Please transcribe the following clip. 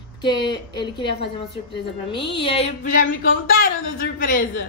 Porque ele queria fazer uma surpresa pra mim e aí já me contaram da surpresa.